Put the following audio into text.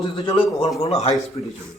গতিতে চলে, কখনো কখনো হাই স্পিডে চলে।